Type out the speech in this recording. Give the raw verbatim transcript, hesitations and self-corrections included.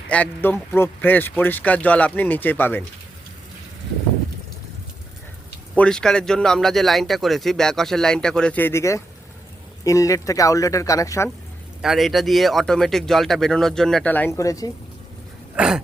একদম পুরো ফ্রেশ পরিষ্কার জল আপনি নিচেই পাবেন। পরিষ্কারের জন্য আমরা যে লাইনটা করেছি, ব্যাকওয়াশের লাইনটা করেছি এইদিকে, ইনলেট থেকে আউটলেটের কানেকশান, আর এটা দিয়ে অটোমেটিক জলটা বেরোনোর জন্য একটা লাইন করেছি।